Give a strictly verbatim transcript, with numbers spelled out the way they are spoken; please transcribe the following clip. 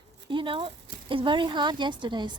You know, it's very hot yesterday.